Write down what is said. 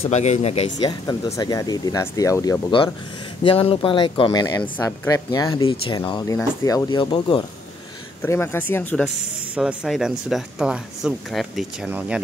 Sebagainya guys ya, tentu saja di Dinasti Audio Bogor. Jangan lupa like, comment, and subscribe-nya di channel Dinasti Audio Bogor. Terima kasih yang sudah selesai dan sudah telah subscribe di channelnya.